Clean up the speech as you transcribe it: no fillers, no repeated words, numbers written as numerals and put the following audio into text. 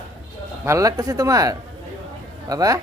ভালো লাগতেছে তোমার বাবা?